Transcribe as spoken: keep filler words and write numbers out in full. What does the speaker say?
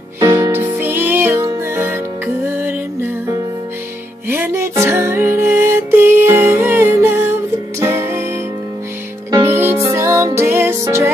To feel not good enough, and it's hard at the end of the day. I need some distraction.